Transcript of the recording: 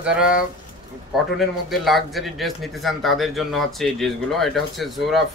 যারা কটনের মধ্যে লাক্সারি ড্রেস নিতে চান তাদের জন্য হচ্ছে এই ড্রেসগুলো। এটা হচ্ছে জোড়া।